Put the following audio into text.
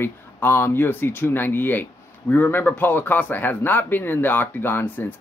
UFC 298. We remember Paulo Costa has not been in the octagon since